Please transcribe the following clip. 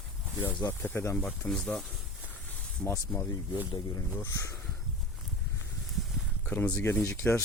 Biraz daha tepeden baktığımızda masmavi göl de görünüyor. Kırmızı gelincikler.